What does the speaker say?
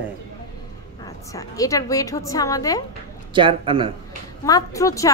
আচ্ছা, এটার ওয়েট হচ্ছে আমাদের 4 আনা, মাত্র।